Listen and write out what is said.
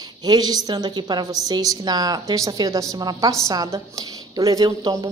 Registrando aqui para vocês que na terça-feira da semana passada eu levei um tombo.